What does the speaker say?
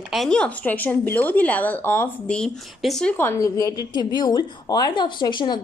Any obstruction below the level of the distal convoluted tubule or the obstruction of